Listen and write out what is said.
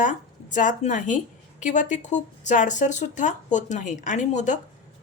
जात नाही किंवा ती खूप जाडसरसुद्धा होत नाही आणि मोदक.